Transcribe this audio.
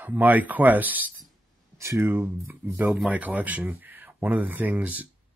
My quest to build my collection, one of the things